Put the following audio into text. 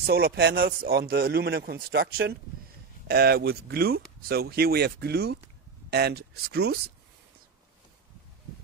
Solar panels on the aluminum construction with glue. So here we have glue and screws.